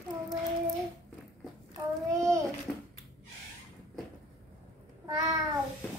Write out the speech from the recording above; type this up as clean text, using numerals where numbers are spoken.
Wow.